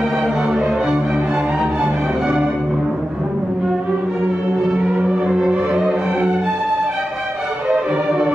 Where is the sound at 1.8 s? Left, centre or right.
Centre.